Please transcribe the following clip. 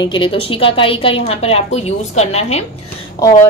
के लिए। तो शिकाकाई का यहाँ पर आपको यूज करना है। और